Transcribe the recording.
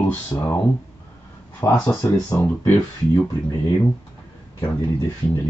Solução, faço a seleção do perfil primeiro, que é onde ele define ali.